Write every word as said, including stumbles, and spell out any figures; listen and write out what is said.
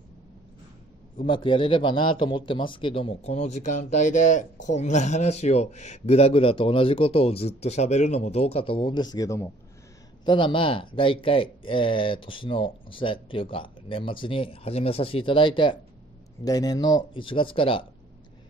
うまくやれればなと思ってますけども、この時間帯でこんな話をぐだぐだと同じことをずっと喋るのもどうかと思うんですけども、ただまあ、だいいっかい、えー、年の瀬というか年末に始めさせていただいて、来年のいちがつから。